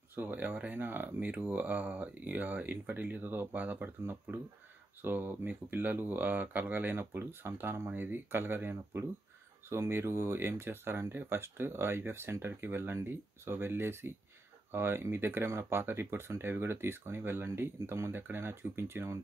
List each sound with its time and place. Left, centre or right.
0.1 s speech: right